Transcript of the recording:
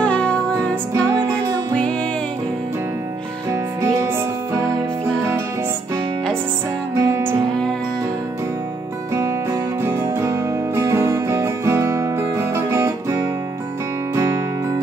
Flowers blowing in the wind, free as the fireflies as the sun went down.